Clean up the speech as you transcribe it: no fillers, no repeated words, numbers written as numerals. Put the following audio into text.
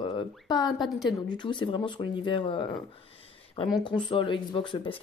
Pas Nintendo du tout, c'est vraiment sur l'univers vraiment console, Xbox, PS4.